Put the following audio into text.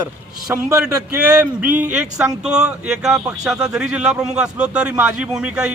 100% मी एक सांगतो, एका पक्षाचा जरी जिल्हा प्रमुख असलो तरी माझी भूमिका ही.